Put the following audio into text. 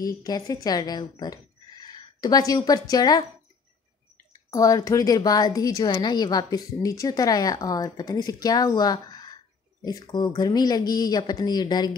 ये कैसे चढ़ रहा है ऊपर। तो बस ये ऊपर चढ़ा और थोड़ी देर बाद ही जो है ना ये वापस नीचे उतर आया और पता नहीं इसे क्या हुआ, इसको गर्मी लगी या पता नहीं ये डर।